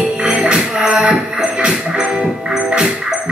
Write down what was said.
Apart.